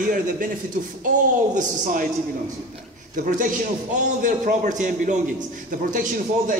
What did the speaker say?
Here the benefit of all the society belongs with that. The protection of all their property and belongings, the protection of all the